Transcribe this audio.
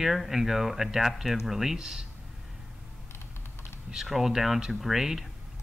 Here and go adaptive release. You scroll down to grade.